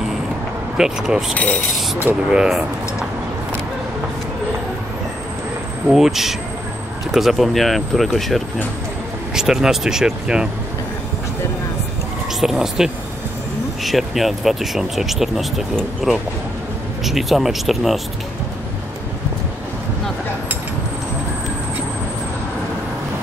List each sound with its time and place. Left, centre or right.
0.7 s speech: centre
1.3 s a sound: left
2.2 s speech: centre
5.9 s speech: centre
12.4 s speech: centre
17.0 s speech: centre